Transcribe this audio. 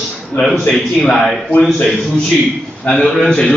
冷水进来，温水出去，那个温水。